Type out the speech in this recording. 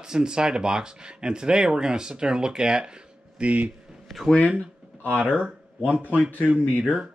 What's inside the box. And today we're going to sit there and look at the Twin Otter 1.2 meter.